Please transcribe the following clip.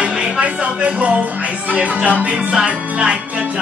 I made myself at home. I slipped up inside like a